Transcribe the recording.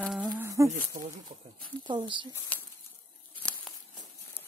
Вот здесь положу пока. Положи.